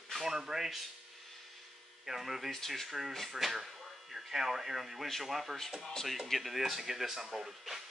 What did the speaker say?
Corner brace. You got to remove these two screws for your cowl right here on your windshield wipers so you can get to this and get this unbolted.